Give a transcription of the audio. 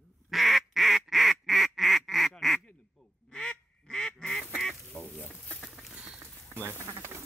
Oh, yeah. No.